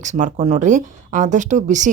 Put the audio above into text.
Mix ಮಾಡ್ಕೊಂಡು ನೋಡಿರಿ. ಆದಷ್ಟು ಬಿಸಿ.